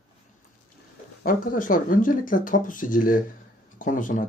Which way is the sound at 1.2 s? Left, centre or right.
Left.